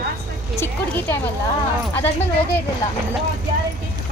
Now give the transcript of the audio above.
ಚಿಕ್ಕ ಹುಡುಗಿ ಟೈಮ್ ಅಲ್ಲ, ಅದಾದ್ಮೇಲೆ ಹೋಗೇ ಇರಲಿಲ್ಲ.